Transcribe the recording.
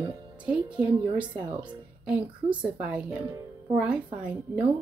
Take him yourselves and crucify him, for I find no